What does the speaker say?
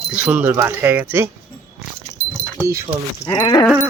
সুন্দর বাট হয়ে গেছে। এই সব।